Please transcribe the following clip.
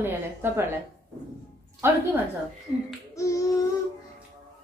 उनीहरूले तपाईँहरूलाई अरू के भन्छ?